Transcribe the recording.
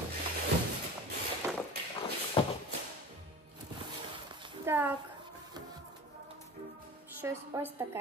Так, щось ось таке.